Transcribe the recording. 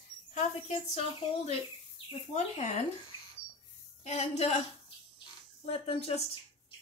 Have the kids hold it with one hand and let them just